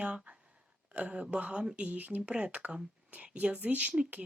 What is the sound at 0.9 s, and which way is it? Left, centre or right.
Speech, right.